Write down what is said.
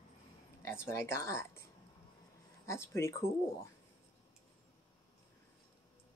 That's what I got. That's pretty cool.